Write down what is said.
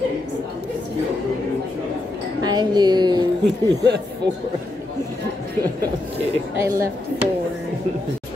I lose. You left 4. Okay. I left 4.